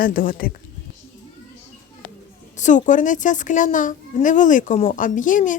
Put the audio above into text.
На дотик. Цукорниця скляна в невеликому об'ємі.